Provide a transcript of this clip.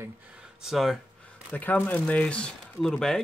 So they come in these little bags.